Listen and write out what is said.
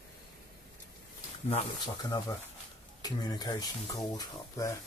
And that looks like another communication cord up there.